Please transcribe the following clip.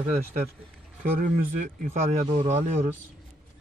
Arkadaşlar, körüğümüzü yukarıya doğru alıyoruz.